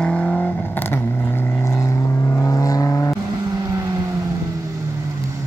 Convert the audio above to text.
(no speech)